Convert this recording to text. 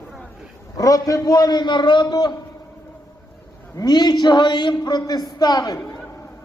Проти волі народу нічого їм протиставити.